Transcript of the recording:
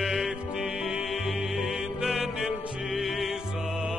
Safety than in Jesus.